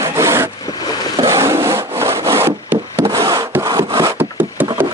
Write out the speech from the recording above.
(no speech)